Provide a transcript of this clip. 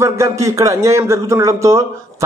వర్గానికి ఇక్కడ అన్యాయం జరుగుతుండటంతో.